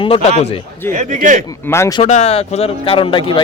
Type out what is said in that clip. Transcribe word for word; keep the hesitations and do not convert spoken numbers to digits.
সুন্দরটা খোঁজে, মাংসটা খোঁজার কারণটা কি ভাই?